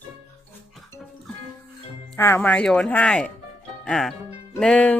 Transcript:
มาโยนให้ หนึ่ง